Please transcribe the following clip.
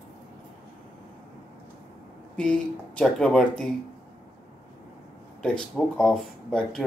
P. Chakrabarti textbook of Bacterial.